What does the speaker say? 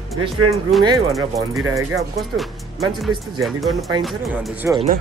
Best friend room है भनेर भनिदिइरहेको क्या। अब कस्तो मान्छेले यस्तो झ्याली गर्नु पाइन्छ र भन्दैछु होइन।